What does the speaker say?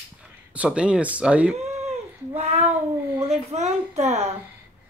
Só tem esse. Aí. Uau, levanta!